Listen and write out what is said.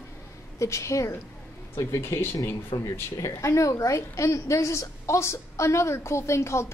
The chair. It's like vacationing from your chair. I know, right? And there's this also another cool thing called